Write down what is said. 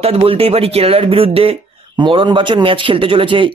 অর্থাৎ বলতেই পারি কেরালার বিরুদ্ধে মরণ বাচন ম্যাচ খেলতে চলেছে।